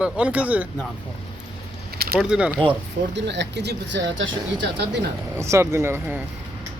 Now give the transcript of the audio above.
1 KG? نعم. 4 দিনার। 4 দিনার, 1 KG 400, 4 দিনার। 4 দিনার, হ্যাঁ।